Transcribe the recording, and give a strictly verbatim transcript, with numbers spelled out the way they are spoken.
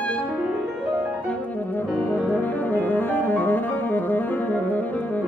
(no speech)